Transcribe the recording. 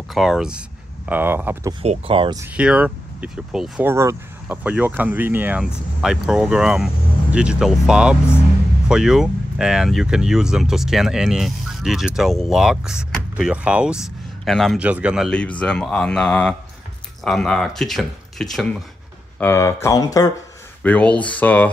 Cars, up to 4 cars here if you pull forward. For your convenience, I program digital fobs for you, and you can use them to scan any digital locks to your house. And I'm just gonna leave them on a kitchen counter. We also